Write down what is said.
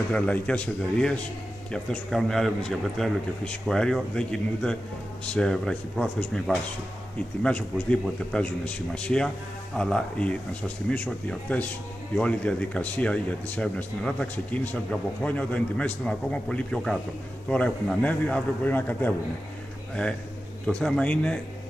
Πετρελαϊκές εταιρείες και αυτές που κάνουν έρευνες για πετρέλαιο και φυσικό αέριο δεν κινούνται σε βραχυπρόθεσμη βάση. Οι τιμές οπωσδήποτε παίζουν σημασία, αλλά να σας θυμίσω ότι η όλη διαδικασία για τις έρευνες στην Ελλάδα ξεκίνησε πριν από χρόνια, όταν οι τιμές ήταν ακόμα πολύ πιο κάτω. Τώρα έχουν ανέβει, αύριο μπορεί να κατέβουν. Το θέμα είναι